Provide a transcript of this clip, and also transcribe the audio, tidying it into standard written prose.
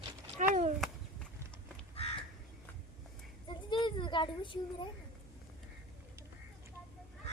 हळूहळू. गाडी उशी उभी राहील.